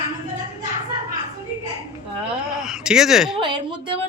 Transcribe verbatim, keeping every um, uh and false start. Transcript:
ঠিক আছে। ও, এর মধ্যে আবার।